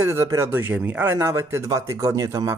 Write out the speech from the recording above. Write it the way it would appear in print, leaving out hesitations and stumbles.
Wtedy dopiero do ziemi, ale nawet te 2 tygodnie to ma.